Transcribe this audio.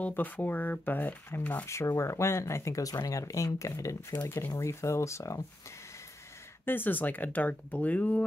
Before, but I'm not sure where it went, and I think I was running out of ink and I didn't feel like getting a refill, so this is like a dark blue.